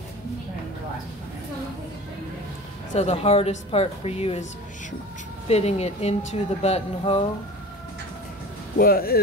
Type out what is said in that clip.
So the hardest part for you is fitting it into the buttonhole? Well,